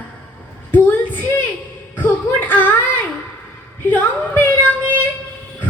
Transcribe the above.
বলছে খোকন আয়, রং বেরঙের।